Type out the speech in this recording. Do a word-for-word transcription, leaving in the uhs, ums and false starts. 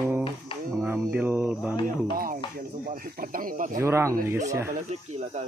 Mengambil bambu jurang ya guys ya.